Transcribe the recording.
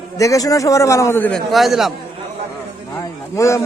দেখে শুনে সবার ভালো মতো দিবেন, কয়ে দিলাম।